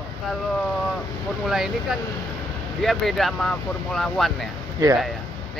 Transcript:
Kalau Formula ini kan dia beda sama Formula One ya. Iya. Beda ya.